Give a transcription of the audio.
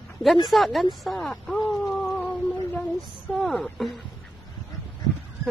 Gansa, gansa. Oh, may gansa.